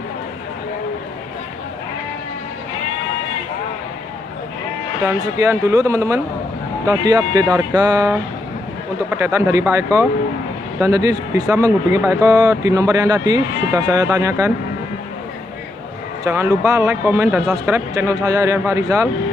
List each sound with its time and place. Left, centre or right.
5.0 s speech: centre
9.1 s speech: centre
16.3 s speech: centre